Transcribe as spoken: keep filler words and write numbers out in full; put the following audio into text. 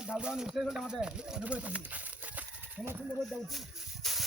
দাদা উঠে আমাদের। তোমার সুন্দর।